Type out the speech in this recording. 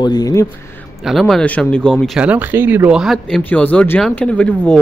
یعنی الان من داشتم نگاه می‌کردم خیلی راحت امتیازها رو جمع کردم، ولی.